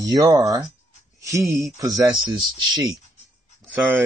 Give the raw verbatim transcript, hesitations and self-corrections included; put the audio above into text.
Your, he possesses she. So.